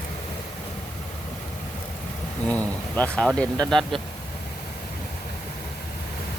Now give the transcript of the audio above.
ปลาขาวเด่นดัดๆอยู่